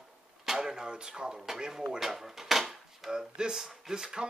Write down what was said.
I don't know, it's called a rim or whatever. This comes